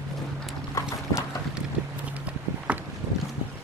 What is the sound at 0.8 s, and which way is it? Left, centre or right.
Clip-clop, centre.